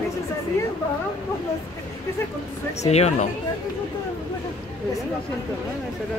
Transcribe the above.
¿Sí o no? Pues yo no siento nada, pero.